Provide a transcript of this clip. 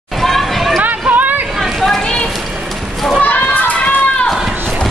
Come on, Court! Come on, Courtney! Go!